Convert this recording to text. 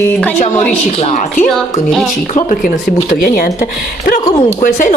Diciamo riciclati, con il riciclo, perché non si butta via niente. Però comunque se